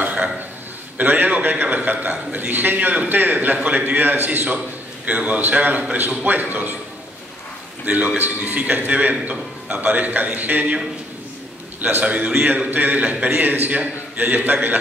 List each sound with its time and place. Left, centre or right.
0.0 s burping: right
0.9 s a man's voice: right
7.8 s a man's voice: right
11.9 s a man's voice: right